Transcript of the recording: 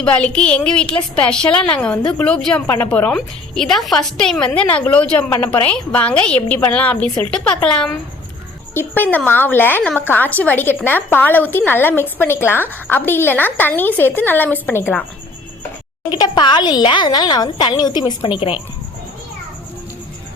தீபாவளிக்கு எங்கள் வீட்டில் ஸ்பெஷலாக நாங்கள் வந்து குலோப்ஜாம் பண்ண போகிறோம். இதான் ஃபஸ்ட் டைம் வந்து நான் குலோப்ஜாம் பண்ண போகிறேன். வாங்க எப்படி பண்ணலாம் அப்படின்னு சொல்லிட்டு பார்க்கலாம். இப்போ இந்த மாவில் நம்ம காய்ச்சி வடிகட்டின பாலை ஊற்றி நல்லா மிக்ஸ் பண்ணிக்கலாம். அப்படி இல்லைன்னா தண்ணியும் சேர்த்து நல்லா மிக்ஸ் பண்ணிக்கலாம். என்கிட்ட பால் இல்லை, அதனால நான் வந்து தண்ணி ஊற்றி மிக்ஸ் பண்ணிக்கிறேன்.